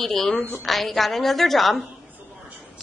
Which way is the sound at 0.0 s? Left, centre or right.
Centre.